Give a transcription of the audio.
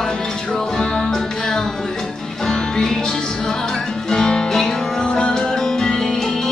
And they drove on down where the beaches are. He wrote her name.